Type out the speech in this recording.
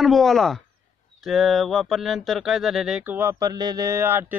अनुभव आला? ते वापरल्यानंतर काय झालेलं आहे की वापरलेले 8 ते